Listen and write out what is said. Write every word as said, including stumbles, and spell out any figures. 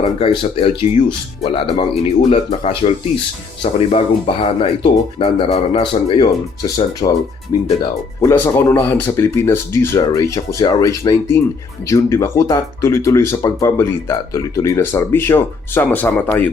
Barangays at L G Us. Wala namang iniulat na casualties sa panibagong baha na ito na nararanasan ngayon sa Central Mindanao. Mula sa kaunahan sa Pilipinas, D Z R H, ako si R H nineteen, June Dimakutak, tuloy-tuloy sa pagpabalita, tuloy-tuloy na serbisyo, sama-sama tayo.